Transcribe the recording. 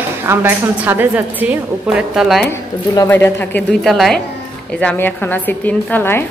আমরা এখন ছাদে যাচ্ছি, উপরের তলায়। তো দুলাভাইরা থাকে দুই তলায়, এই যে আমি এখন আছি তিন তলায়।